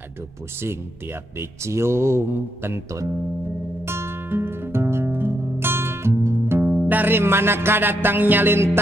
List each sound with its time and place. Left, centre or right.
1.4 s speech: right
3.8 s music: right